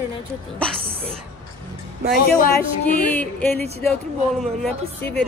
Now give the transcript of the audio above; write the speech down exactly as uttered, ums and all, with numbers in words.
Internet eu tenho. Mas eu acho que ele te deu outro bolo, mano. Não é possível.